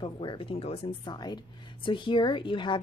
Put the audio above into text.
Of where everything goes inside. So here you have